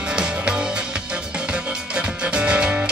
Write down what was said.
(no speech)